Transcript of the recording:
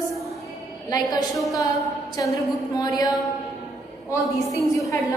Like Ashoka, Chandragupta Maurya, all these things you had learned.